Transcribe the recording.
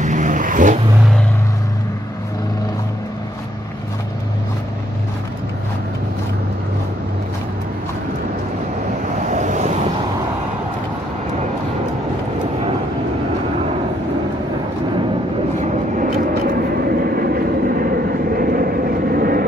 (no speech)